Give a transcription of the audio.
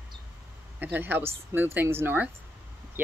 If it helps move things north.